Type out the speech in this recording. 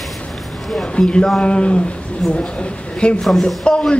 Came from the old